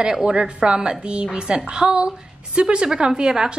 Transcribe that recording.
That I ordered from the recent haul. Super, super comfy. I've actually